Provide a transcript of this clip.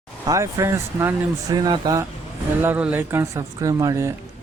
Hi friends, ನಾನು ನಿಮ್ಮ ಶ್ರೀನಾಥ. ಎಲ್ಲರೂ like and subscribe ಮಾಡಿ.